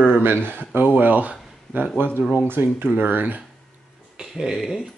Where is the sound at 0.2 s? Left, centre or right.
Right.